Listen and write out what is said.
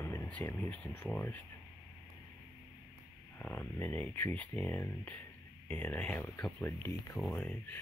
I'm in Sam Houston Forest. I'm in a tree stand, and I have a couple of decoys.